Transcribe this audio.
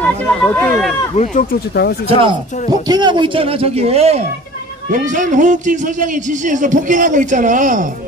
저도 물적 조치 당할 수 있어요. 자, 폭행하고 있잖아, 저기. 용산 호욱진 서장이 지시해서 폭행하고 있잖아.